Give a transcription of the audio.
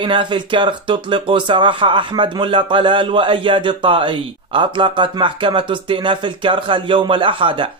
استئناف الكرخ تطلق سراح أحمد ملا طلال وأياد الطائي. أطلقت محكمة استئناف الكرخ اليوم الأحد.